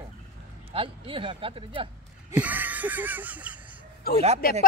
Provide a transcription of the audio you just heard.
Ay, hija, acá ya. Mira, pues,